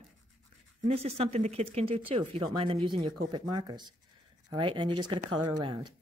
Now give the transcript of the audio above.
And this is something the kids can do too, if you don't mind them using your Copic markers. All right, and then you're just going to color around.